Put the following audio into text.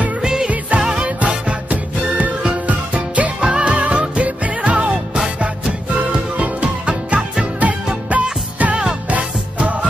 Reason. Keep on keeping on. I've got to make the best of.